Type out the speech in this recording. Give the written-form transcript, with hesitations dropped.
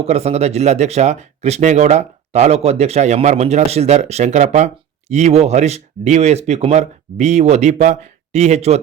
ನೌಕರರ ಸಂಘದ ಜಿಲ್ಲಾಧ್ಯಕ್ಷ ಕೃಷ್ಣೇಗೌಡ, ತಾಲೂಕು ಅಧ್ಯಕ್ಷ MR Manjunath, tahsildar Shankarappa, EO Harish, DYSP Kumar, BEO Deepa, THO.